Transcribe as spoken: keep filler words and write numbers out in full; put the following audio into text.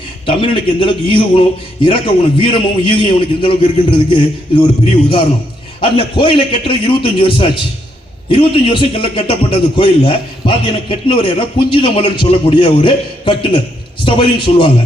தமிழனுக்கு எந்த அளவுக்கு ஈக குணம், இரக்க குணம், வீரமும் ஈகையும் அவனுக்கு எந்த அளவுக்கு இருக்குன்றதுக்கு இது ஒரு பெரிய உதாரணம். அந்த கோயிலை கட்டுறது இருபத்தஞ்சு வருஷம் ஆச்சு. இருபத்தஞ்சு வருஷம் கல்ல கட்டப்பட்ட அந்த கோயிலில் பார்த்தீங்கன்னா கட்டினவர் யாரா குஞ்சித மலர்னு சொல்லக்கூடிய ஒரு கட்டுனர், ஸ்தபதின்னு சொல்லுவாங்க.